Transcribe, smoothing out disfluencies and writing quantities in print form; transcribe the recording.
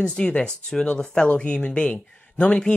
Do this to another fellow human being. Not many people.